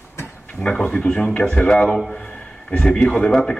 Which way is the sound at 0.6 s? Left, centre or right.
Left.